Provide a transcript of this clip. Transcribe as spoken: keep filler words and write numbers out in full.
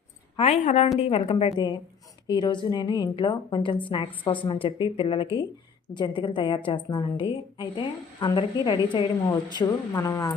Hi hello అండి, welcome back. ఈరోజు నేను ఇంట్లో కొంచెం స్నాక్స్ కోసం అని చెప్పి పిల్లలకి జంతికలు తయారు చేస్తున్నానండి. అయితే అందరికీ రెడీ చేయడం వచ్చు, మనం.